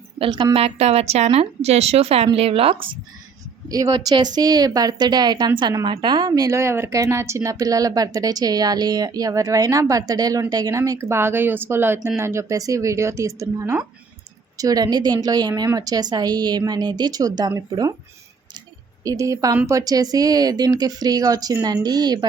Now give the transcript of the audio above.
Welcome back to our channel Jashu family vlogs. ఇవి వచ్చేసి birthday items అనమాట. మీలో ఎవరికైనా చిన్నపిల్లల బర్త్డే చేయాలి, ఎవరివైనా బర్త్డేలు ఉంటే కనుక మీకు బాగా యూస్ఫుల్ అవుతుందని చెప్పేసి వీడియో తీస్తున్నాను. చూడండి, దీంట్లో ఏమేమి వచ్చేసాయి ఏమనేది చూద్దాం ఇప్పుడు. ఇది పంప్ వచ్చేసి దీనికి ఫ్రీగా వచ్చిందండి.